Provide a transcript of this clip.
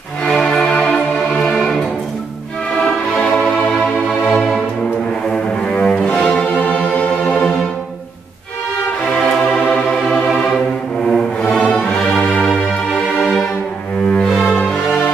(no speech)